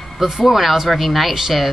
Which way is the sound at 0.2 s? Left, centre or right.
Centre.